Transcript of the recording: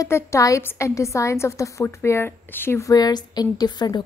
The types and designs of the footwear she wears in different